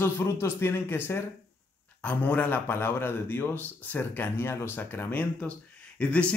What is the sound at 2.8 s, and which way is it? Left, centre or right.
Speech, left.